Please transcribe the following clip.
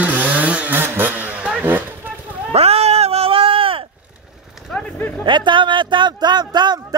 Браво, бе! Е там, там, там, там!